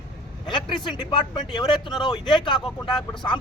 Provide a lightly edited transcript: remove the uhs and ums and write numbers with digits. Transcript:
Electrician department ఎవరైతే ఉన్నారో ఇదే కాకోకుండా ఇప్పుడు.